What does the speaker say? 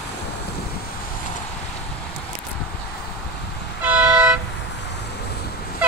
(no speech)